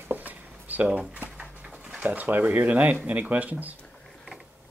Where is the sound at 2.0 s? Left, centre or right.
Right.